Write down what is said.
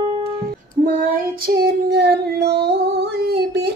Mãi trên ngàn lối biết.